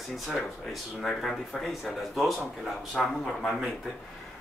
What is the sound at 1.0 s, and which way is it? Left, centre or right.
Speech, centre.